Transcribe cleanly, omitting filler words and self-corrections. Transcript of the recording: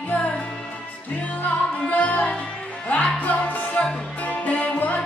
Still on the run. I closed the circle. They were.